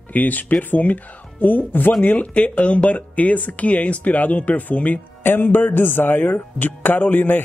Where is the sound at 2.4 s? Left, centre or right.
Left.